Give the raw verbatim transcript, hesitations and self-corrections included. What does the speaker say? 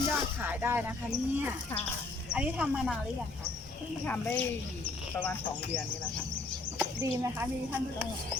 ยอดขายได้นะคะเนี่ย ค่ะ อันนี้ทำมานานหรือยังคะ เพิ่งทำได้ประมาณสองเดือนนี่แหละค่ะ ดีไหมคะมีท่านผู้ชม